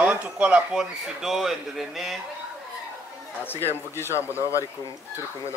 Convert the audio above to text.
I want to call upon Fido and Rene. Ahasigaye mvuga ijambo nabo bari turi kumwe.